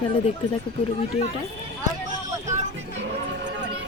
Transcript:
তাহলে দেখতে থাকো পুরো ভিডিওটা।